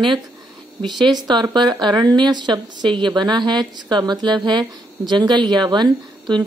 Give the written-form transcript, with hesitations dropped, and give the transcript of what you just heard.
विशेष तौर पर अरण्य शब्द से ये बना है, इसका मतलब है जंगल या वन। तो।